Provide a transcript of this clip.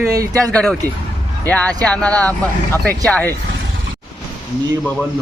इतिहास घडवतील या अशी आम्हाला अपेक्षा आहे. मी बबन.